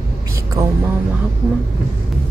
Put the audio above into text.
비가 어마어마하구만.